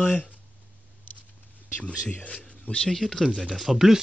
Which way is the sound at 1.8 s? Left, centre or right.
Left.